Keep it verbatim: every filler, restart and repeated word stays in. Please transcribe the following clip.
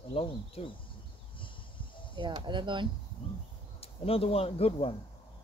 Alone too. Yeah, another one. Another one, good one.